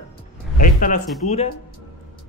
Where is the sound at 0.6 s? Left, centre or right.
Left.